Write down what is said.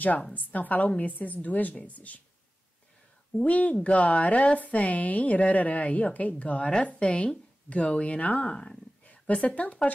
Jones. Então fala o Mrs. duas vezes. We got a thing, aí, ok? Got a thing going on. Você tanto pode